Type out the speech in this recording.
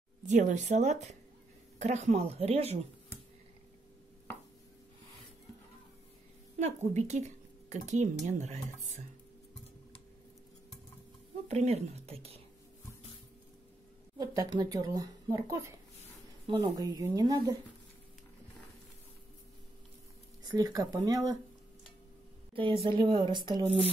Делаю салат. Крахмал режу на кубики, какие мне нравятся. Ну, примерно вот такие. Вот так натерла морковь. Много ее не надо. Слегка помяла. Это я заливаю раскаленным.